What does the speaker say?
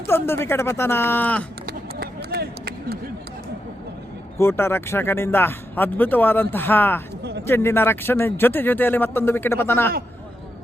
ಮತ್ತೊಂದು ವಿಕೆಟ್ ಪತನ. ಕೂಟ ರಕ್ಷಕನಿಂದ ಅದ್ಭುತವಾದಂತಹ ಚೆಂಡಿನ ರಕ್ಷಣೆ ಜೊತೆ ಜೊತೆಯಲ್ಲಿ ಮತ್ತೊಂದು ವಿಕೆಟ್ ಪತನ.